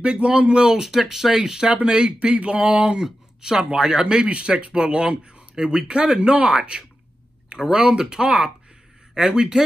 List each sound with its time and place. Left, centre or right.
0.0 s speech: right
0.8 s speech: centre
2.1 s a sound: right
3.0 s speech: centre
4.3 s speech: right
7.4 s a sound: right
7.8 s speech: right